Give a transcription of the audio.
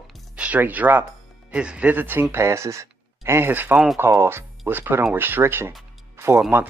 Straight Drop, his visiting passes, and his phone calls was put on restriction for a month.